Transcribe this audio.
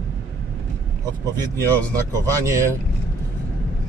Odpowiednie oznakowanie.